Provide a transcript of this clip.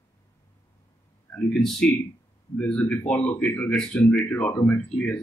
And you can see there is a default locator gets generated automatically as